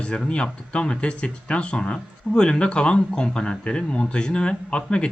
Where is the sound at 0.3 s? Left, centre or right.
Left.